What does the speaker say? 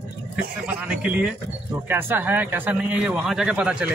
फिर से बनाने के लिए। तो कैसा है कैसा नहीं है ये वहाँ जाके पता चलेगा।